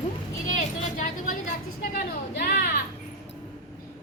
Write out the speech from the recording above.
কিরে, তোরা যাতে বলে যাচ্ছিস না কেন? যা।